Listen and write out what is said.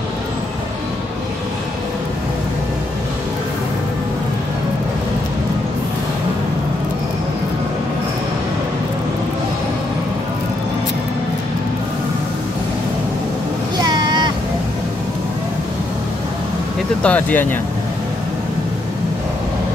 Iya. Itu toh hadiahnya.